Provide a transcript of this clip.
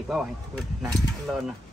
Các bạn nè, nó lên nè.